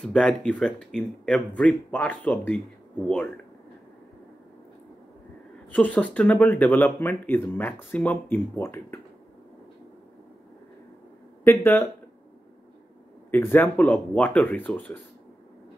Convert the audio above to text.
Bad effect in every parts of the world. So sustainable development is maximum important. Take the example of water resources.